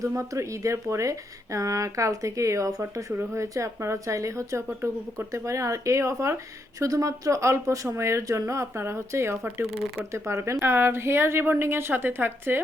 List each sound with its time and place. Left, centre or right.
0.0 s speech: right
2.9 s speech: right